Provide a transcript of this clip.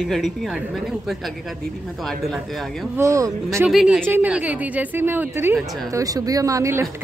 खड़ी थी हाथ, मैंने ऊपर जाके कहा दीदी मैं तो हाथ डुलाते हुए आ गया हूँ। वो शुभी नीचे ही मिल गई थी जैसे मैं उतरी। तो शुभी और मामी लिफ्ट।